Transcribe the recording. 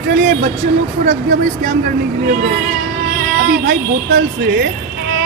चलिए बच्चे लोग को रख दिया भाई स्कैम करने के लिए ब्रो। अभी भाई बोतल से।